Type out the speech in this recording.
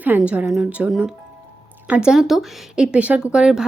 Fan ঝরানোর জন্য। আর জানো তো, এই প্রেশার কুকারের ভাত।